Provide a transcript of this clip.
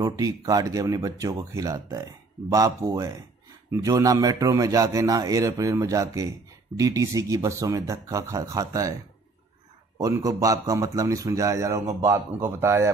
रोटी काट के अपने बच्चों को खिलाता है। बाप वो है जो ना मेट्रो में जाके ना एरोप्लेन में जाके डीटीसी की बसों में धक्का खाता है। उनको बाप का मतलब नहीं समझाया जा रहा, उनको बाप उनको बताया।